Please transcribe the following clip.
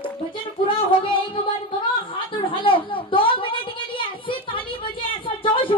भजन पूरा हो गया, एक बार दोनों हाथ उठा लो, 2 मिनट के लिए ऐसी ताली बजे, ऐसा जोश।